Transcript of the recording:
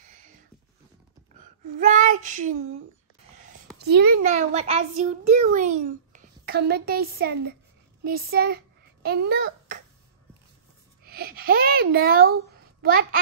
Rushing. Unit 9, what are you doing? Accommodation. Listen and look. Hey, now, what